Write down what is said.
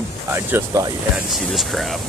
I just thought you had to see this crab.